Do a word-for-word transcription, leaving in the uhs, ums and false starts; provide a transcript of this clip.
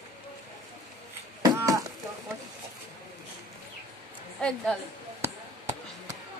Ah, Dale.